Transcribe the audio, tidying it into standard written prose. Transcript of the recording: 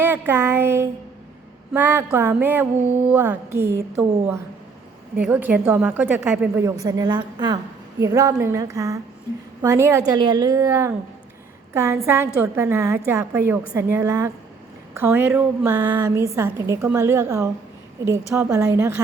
ไก่ มากกว่าแม่วัวกี่ตัว เด็กก็เขียนต่อมาก็จะกลายเป็นประโยคสัญลักษณ์อ้าวอีกรอบหนึ่งนะคะ วันนี้เราจะเรียนเรื่อง การสร้างโจทย์ปัญหาจากประโยคสัญลักษณ์ เขาให้รูปมามีสัตว์เด็กๆก็มาเลือกเอา เด็กๆชอบอะไรนะคะ